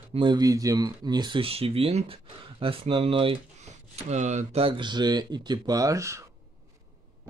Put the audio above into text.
Мы видим несущий винт основной, также экипаж.